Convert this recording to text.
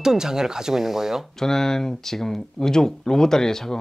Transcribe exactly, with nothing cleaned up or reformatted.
어떤 장애를 가지고 있는 거예요? 저는 지금 의족 로봇 다리를 착용.